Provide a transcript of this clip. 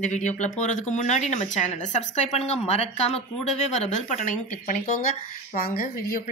இந்த வீடியோக்குள்ளே போகிறதுக்கு முன்னாடி நம்ம சேனலை சப்ஸ்கிரைப் பண்ணுங்கள். மறக்காமல் கூடவே வர பெல் பட்டனையும் கிளிக் பண்ணிக்கோங்க. வாங்க வீடியோக்குள்ள.